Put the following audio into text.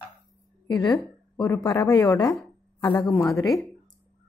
இது ஒரு பறவையோட அலகு மாதிரி.